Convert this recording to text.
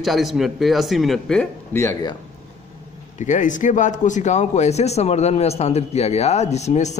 40 minute पे, 80 minute पे लिया गया। ठीक है, इसके बाद कोशिकाओं को ऐसे संवर्धन में स्थानांतरित किया गया जिसमें